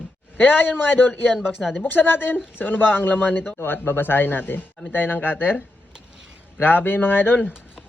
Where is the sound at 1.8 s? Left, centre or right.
Left.